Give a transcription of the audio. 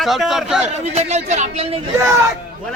रवी शेठला विचार, आपल्याला नाही.